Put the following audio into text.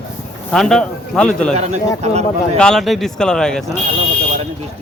ধানটা ভালোই তো লাগে, কালারটাই ডিসকালার হয়ে গেছে না? ভালো হতে পারেনি।